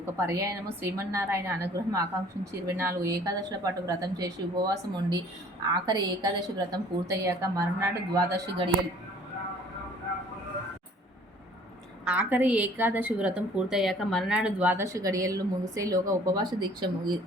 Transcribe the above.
ఒక పర్యాయము శ్రీమన్నారాయణ అనుగ్రహం ఆకాంక్షించి 24 ఏకాదశుల పాటు వ్రతం చేసి ఉపవాసం ఉండి ఆఖరి ఏకాదశి వ్రతం పూర్తయ్యాక మరునాడు ద్వాదశి గడియలు ఆఖరి ఏకాదశి వ్రతం పూర్తయ్యాక మరునాడు ద్వాదశి గడియలు ముగిసేలోగా ఉపవాస దీక్ష.